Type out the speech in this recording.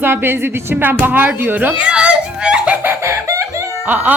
Benzediği için ben Bahar diyorum. Aa.